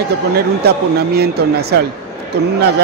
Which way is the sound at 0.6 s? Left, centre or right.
Right.